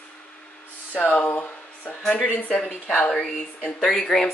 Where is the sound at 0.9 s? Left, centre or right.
Left.